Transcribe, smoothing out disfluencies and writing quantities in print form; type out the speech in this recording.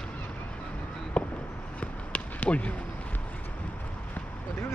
Oj.